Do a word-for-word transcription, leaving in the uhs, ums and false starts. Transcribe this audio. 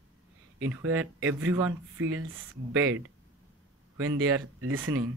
in where everyone feels bad when they are listening.